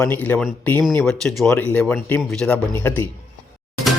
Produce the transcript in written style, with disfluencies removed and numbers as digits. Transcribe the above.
11 ટીમની વચ્ચે જોહર 11 ટીમ વિજેતા બની હતી.